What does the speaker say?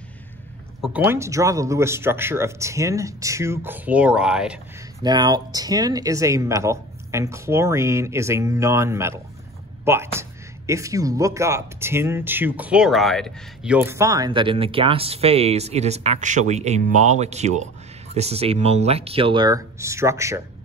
We're going to draw the Lewis structure of tin 2 chloride. Now, tin is a metal and chlorine is a nonmetal. But if you look up tin 2 chloride, you'll find that in the gas phase, it is actually a molecule. This is a molecular structure.